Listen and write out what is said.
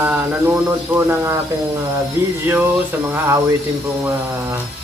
Nanonood po ng aking video sa mga awitin pong.